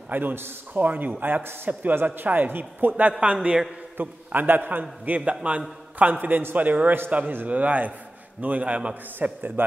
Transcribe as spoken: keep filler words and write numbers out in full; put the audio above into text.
I don't scorn you. I accept you as a child. He put that hand there, to, and that hand gave that man confidence for the rest of his life, knowing I am accepted by